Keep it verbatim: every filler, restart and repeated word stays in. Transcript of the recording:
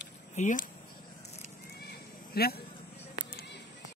भैया ले।